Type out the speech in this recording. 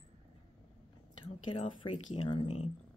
Don't get all freaky on me.